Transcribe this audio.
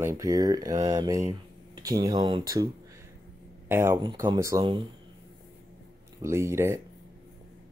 Period. You know what I mean? King Home 2 album coming soon. Believe that.